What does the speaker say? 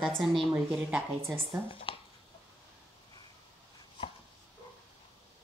स्वतःचं नेम वगैरे टाकायचं असतं.